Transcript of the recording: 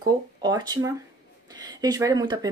Ficou ótima. Gente, vale muito a pena.